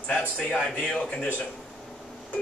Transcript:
That's the ideal condition.